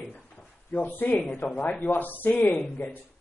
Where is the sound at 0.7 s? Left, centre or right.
Left.